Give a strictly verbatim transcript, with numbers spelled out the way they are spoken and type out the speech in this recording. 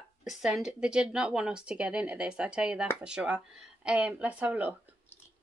Send. They did not want us to get into this, I tell you that for sure. Um, let's have a look.